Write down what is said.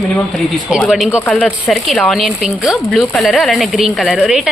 Minimum three తీసుకోవాలి. ఇదిగోండి, ఇంకో కలర్ వచ్చేసరికి ఇలా onion pink, blue colour, అలానే green colour. Rate?